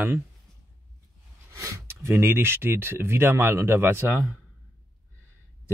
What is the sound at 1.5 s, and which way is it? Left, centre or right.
Speech, right.